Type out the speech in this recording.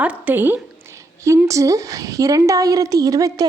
வார்த்தை இன்று 2025.